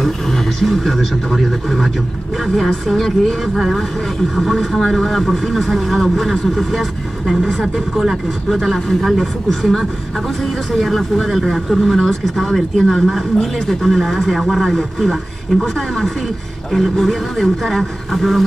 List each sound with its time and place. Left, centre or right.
0.0 s speech: centre
3.5 s speech: centre